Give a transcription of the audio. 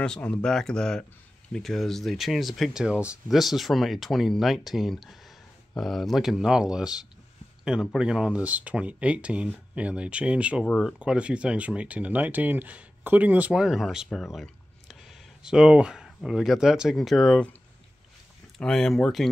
On the back of that, because they changed the pigtails. This is from a 2019 Lincoln Nautilus, and I'm putting it on this 2018, and they changed over quite a few things from 18 to 19, including this wiring harness apparently. So I got that taken care of. I am working